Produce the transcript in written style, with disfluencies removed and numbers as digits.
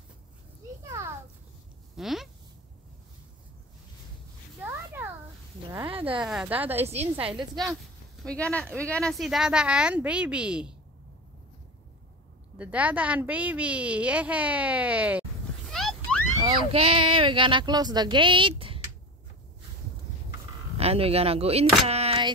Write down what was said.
Hmm? Dada. Dada is inside. Let's go. We're gonna see Dada and baby. The Dada and baby. Yay! Okay, we're gonna close the gate. And we're gonna go inside.